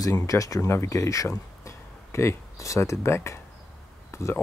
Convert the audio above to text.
Using gesture navigation. Okay, to set it back to the